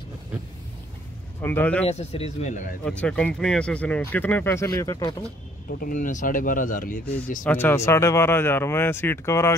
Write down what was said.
अंदाजा? Company accessories में लगाए थे। अच्छा, कंपनी एसेसरीज में। कितने पैसे लिए थे टोटल? टोटल उन्होंने 12,500 लिए थे, जिसमें अच्छा, 12,500 में सीट कवर आ।